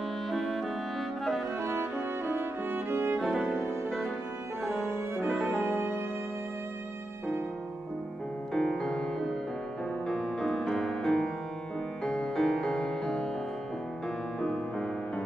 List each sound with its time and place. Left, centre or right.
0.3 s clarinet: centre
1.6 s music: right
3.2 s music: centre
5.7 s music: right
8.5 s music: centre
14.4 s music: centre